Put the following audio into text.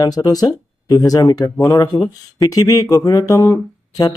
আনচাৰটো হৈছে 2000 মিটাৰ। মনত ৰাখিব, পৃথিৱীৰ গভীৰতম খ্যাত।